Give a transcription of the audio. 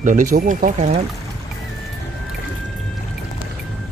Đường đi xuống cũng khó khăn lắm.